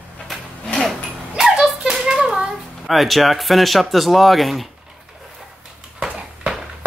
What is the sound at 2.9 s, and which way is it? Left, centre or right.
Speech, centre.